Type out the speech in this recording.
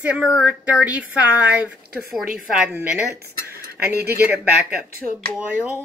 Simmer 35 to 45 minutes. I need to get it back up to a boil.